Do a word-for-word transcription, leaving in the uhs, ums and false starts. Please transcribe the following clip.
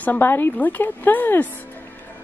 Somebody, look at this.